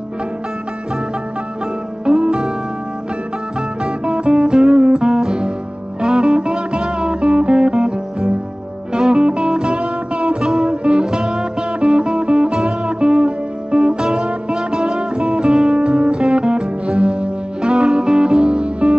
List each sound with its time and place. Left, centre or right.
2.0 s music: centre
3.8 s music: centre
8.9 s music: centre